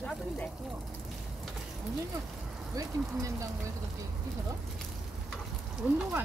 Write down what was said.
작은데. 선생님 왜 김치 냉장고에서 그렇게 익히더라? 온도가.